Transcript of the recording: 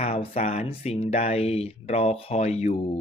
ข่าวสารสิ่งใดรอคอยอยู่